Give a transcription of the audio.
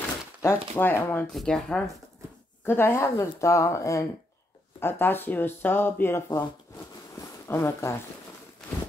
That's why I wanted to get her. Because I have this doll and I thought she was so beautiful. Oh my gosh.